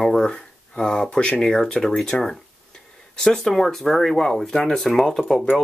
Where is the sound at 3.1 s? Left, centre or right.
Centre.